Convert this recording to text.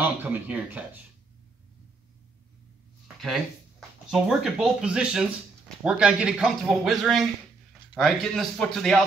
I'm coming here and catch. Okay? So work at both positions. Work on getting comfortable whizzering. All right, getting this foot to the